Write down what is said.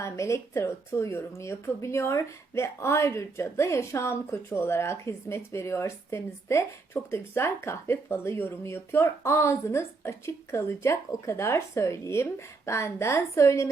Melek tarotu yorumu yapabiliyor ve ayrıca da yaşam koçu olarak hizmet veriyor sitemizde. Çok da güzel kahve falı yorumu yapıyor. Ağzınız açık kalacak, o kadar söyleyeyim. Benden söylemesi.